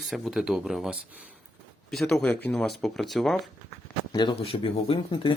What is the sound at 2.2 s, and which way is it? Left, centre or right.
Speech, left.